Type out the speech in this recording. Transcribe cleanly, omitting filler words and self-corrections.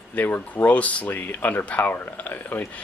They were grossly underpowered. I mean,